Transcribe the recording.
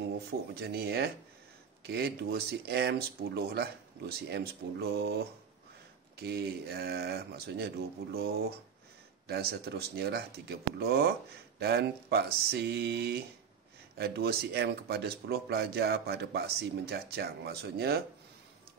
Memufuk macam ni eh. Okey, 2 cm 10 lah. 2 cm 10. Okey, maksudnya 20 dan seterusnya lah 30. Dan paksi 2 cm kepada 10 pelajar pada paksi mencacang. Maksudnya